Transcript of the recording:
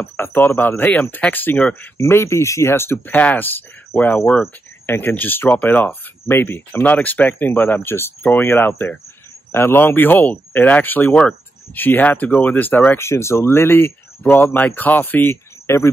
I thought about it. Hey, I'm texting her. Maybe she has to pass where I work and can just drop it off. Maybe. I'm not expecting, but I'm just throwing it out there. And long behold, it actually worked. She had to go in this direction. So Lily brought my coffee. Every